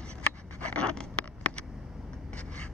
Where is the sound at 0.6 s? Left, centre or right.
Left.